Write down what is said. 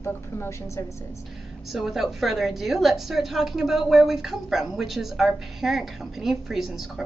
Book promotion services. So without further ado, let's start talking about where we've come from, which is our parent company, Friesens.